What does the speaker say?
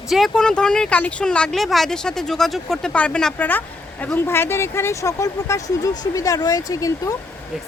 যে কোনো ধরনের কালেকশন লাগলে ভাইদের সাথে যোগাযোগ করতে পারবেন আপনারা, এবং ভাইদের এখানে সকল প্রকার সুযোগ সুবিধা রয়েছে কিন্তু।